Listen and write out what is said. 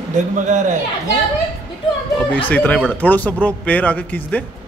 डगमगा रहा है। अभी इससे इतना ही बड़ा, थोड़ा सा ब्रो पैर आगे खींच दे।